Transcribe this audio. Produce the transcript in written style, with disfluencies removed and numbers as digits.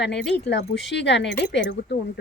అనేది ఇట్లా బుషీగా అనేది పెరుగుతూ ఉంటుంది.